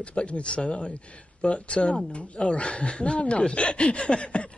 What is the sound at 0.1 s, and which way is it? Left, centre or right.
Speech, left.